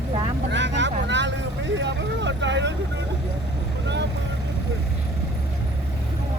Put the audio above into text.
3 หัวหน้าครับหัวหน้าลืมไม่เฮียไม่เข้าใจแล้วคุณหัวหน้ามือ